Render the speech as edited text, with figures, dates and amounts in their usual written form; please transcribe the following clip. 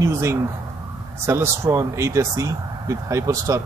Using Celestron 8SE with Hyperstar